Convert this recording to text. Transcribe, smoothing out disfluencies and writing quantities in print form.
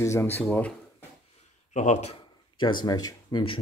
Zirzəmisi var. Rahat gəzmək mümkündür.